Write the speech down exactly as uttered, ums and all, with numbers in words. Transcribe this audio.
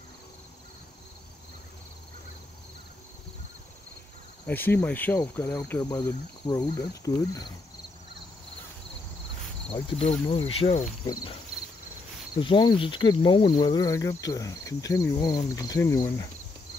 I see my shelf got out there by the road. That's good. I like to build another shelf, but as long as it's good mowing weather, I got to continue on, continuing.